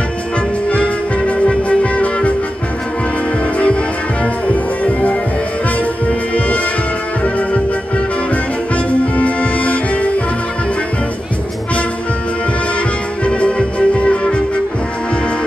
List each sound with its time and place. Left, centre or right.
0.7 s music: left
3.5 s music: left
8.7 s music: left
13.2 s music: left